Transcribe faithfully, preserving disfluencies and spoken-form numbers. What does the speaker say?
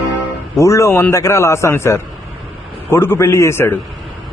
ఊళ్ళో వంద ఎకరాల ఆసామి సార్. కొడుకు పెళ్లి చేశాడు.